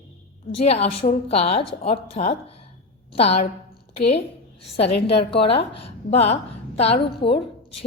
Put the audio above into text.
যে আসল কাজ, অর্থাৎ তারকে সারেন্ডার করা বা তার উপর।